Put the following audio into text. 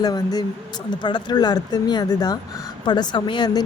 வந்து அந்த படத்தில் உள்ள அர்த்தமே அதுதான். படம் செமையாக இருந்து.